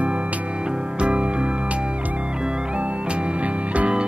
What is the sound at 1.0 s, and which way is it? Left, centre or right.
Music, right.